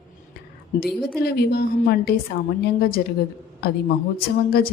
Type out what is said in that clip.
దేవతల వివాహం అంటే సామాన్యంగా జరగదు. అది మహోత్సవంగా.